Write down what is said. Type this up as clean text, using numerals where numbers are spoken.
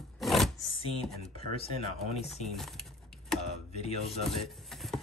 seen in person. I only seen videos of it.